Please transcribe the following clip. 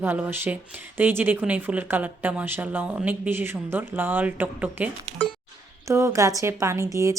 ভালোবাসে। তো এই যে দেখুন এই ফুলের কালারটা মাশাআল্লাহ অনেক বেশি সুন্দর, লাল টকটকে। তো গাছে পানি দিয়ে।